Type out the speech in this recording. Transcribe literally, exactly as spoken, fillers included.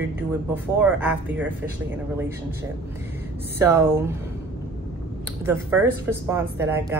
Do it before or after you're officially in a relationship. So the first response that I got.